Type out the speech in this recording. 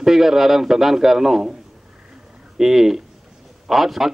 MP గారు రావడానికి ప్రధాన కారణం ఈ ఆర్ట్స్.